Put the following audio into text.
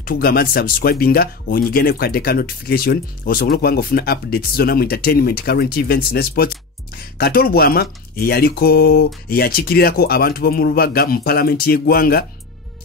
Tugamba nti subscribinga, onyige ne kukadde ka notification osobole okuba nga ofuna updates zonna mu entertainment, current events ne sports. Kato Lubwama eyaliko eyakiikirirako abantu b'omu Lubaga mu palamenti y'eggwanga.